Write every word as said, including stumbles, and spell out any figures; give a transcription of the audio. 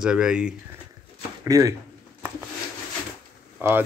जब आई खड़ी हुई। आज।